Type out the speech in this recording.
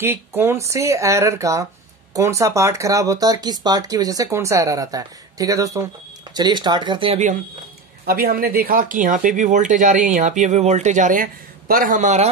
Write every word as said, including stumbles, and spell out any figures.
कि कौन से एरर का कौन सा पार्ट खराब होता है और किस पार्ट की वजह से कौन सा एरर आता है। ठीक है दोस्तों, चलिए स्टार्ट करते हैं। अभी हम अभी हमने देखा कि यहाँ पे भी वोल्टेज आ रही है, यहाँ पे भी वोल्टेज आ रहे हैं, पर हमारा।